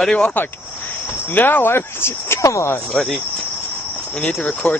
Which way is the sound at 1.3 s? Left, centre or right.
Left.